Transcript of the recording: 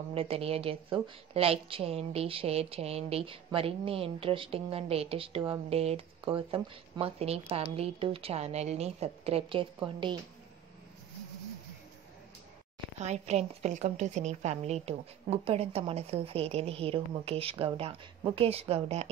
తెలియజేస్తూ లైక్ చేయండి, షేర్ చేయండి. మరిన్ని interesting and latest updates కోసం మా సినీ ఫ్యామిలీ 2 ఛానల్ని సబ్స్క్రైబ్ చేసుకోండి. Hi friends, welcome to Cine Family 2. Guppedantha Manasu serial hero Mukesh Gowda. Mukesh Gowda.